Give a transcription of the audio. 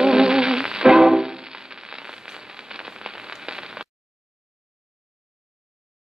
(no speech)